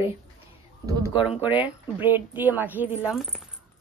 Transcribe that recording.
দুধ গরম করে ব্রেড দিয়ে মাখিয়ে দিলাম।